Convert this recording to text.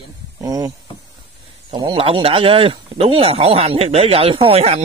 Ừ. Còn bóng lộn đã ghê, đúng là hổ hành thiệt, để gờ hôi hành.